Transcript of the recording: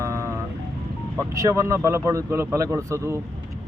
ಪಕ್ಷವನ್ನು ಬಲಗೊಳಿಸೋದು.